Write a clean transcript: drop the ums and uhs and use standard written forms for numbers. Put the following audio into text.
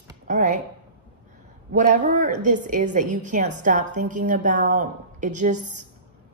All right. Whatever this is that you can't stop thinking about, it just,